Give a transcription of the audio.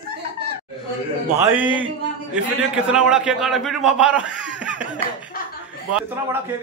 भाई इसने कितना बड़ा केक काटा, फिर मारा इतना बड़ा केक।